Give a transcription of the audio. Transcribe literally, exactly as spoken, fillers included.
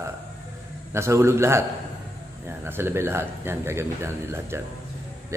Nasa hulog lahat. Yan, nasa level lahat. Yan, gagamitin natin lahat yan.